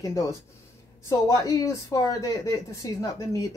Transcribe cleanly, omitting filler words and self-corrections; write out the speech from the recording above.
Those. So what you use for the season up the meat.